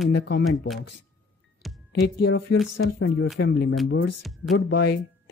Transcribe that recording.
In the comment box. Take care of yourself and your family members. Goodbye.